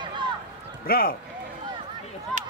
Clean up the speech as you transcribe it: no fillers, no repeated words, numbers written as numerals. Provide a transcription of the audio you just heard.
Bravo!